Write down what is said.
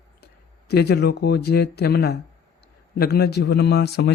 તે જ લોકો જે તેમના લગ્નજીવનમાં સમય.